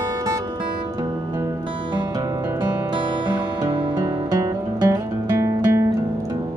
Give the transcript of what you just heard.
(no speech)